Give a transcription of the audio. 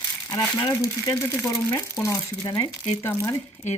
আর আপনারা রুটিটা যদি গরম নেন কোনো অসুবিধা নাই। এই তো আমার এই।